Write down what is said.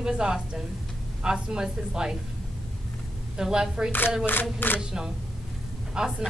Was Austin. Austin was his life. Their love for each other was unconditional. Austin